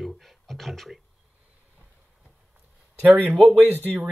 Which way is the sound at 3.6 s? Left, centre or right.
Right.